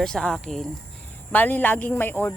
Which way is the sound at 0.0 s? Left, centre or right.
Centre.